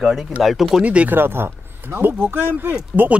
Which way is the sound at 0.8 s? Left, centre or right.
Centre.